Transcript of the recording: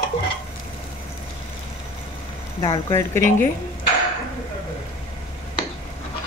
दाल को ऐड करेंगे।